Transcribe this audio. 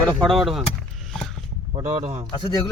ফটাফট ভাঙ, ফটাফট ভাঙ। আচ্ছা।